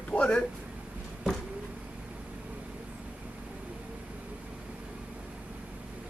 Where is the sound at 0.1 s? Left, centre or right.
Left.